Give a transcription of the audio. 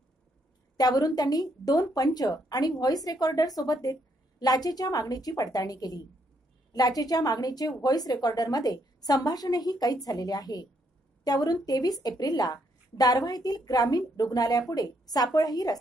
त्यावरून त्यांनी 2 पंच आणि व्हॉइस रेकॉर्डर सोबत देत लाचेच्या मागणीची पडताळणी केली. लाचेच्या मागणीचे व्हॉइस रेकॉर्डरमध्ये संभाषणही कैद झालेले आहे. त्यावरून 23 एप्रिलला दारव्हा येथील ग्रामीण रुग्णालयापुढे सापळाही.